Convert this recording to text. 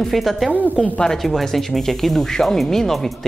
Feito até um comparativo recentemente aqui do Xiaomi Mi 9T